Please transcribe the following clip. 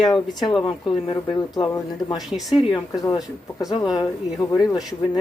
Я обіцяла вам, коли ми робили плавлений домашній сир, я вам казала, показала і говорила, що ви не